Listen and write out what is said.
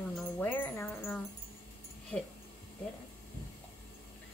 Don't know where and I don't know who did it.